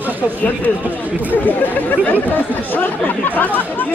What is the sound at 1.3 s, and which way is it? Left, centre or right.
Speech, left.